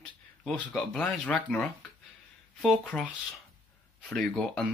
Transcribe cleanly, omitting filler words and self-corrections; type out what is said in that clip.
We've also got Blaze Ragnarok, 4 Cross, Flugel, and